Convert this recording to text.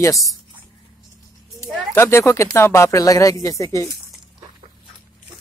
Yes, तब देखो कितना बाप रे लग रहा है कि जैसे कि।